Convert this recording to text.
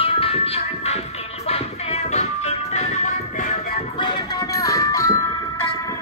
Short, one skinny, one fair, one two, one little duck with a feather on.